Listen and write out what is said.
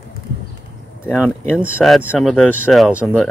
Down inside some of those cells, and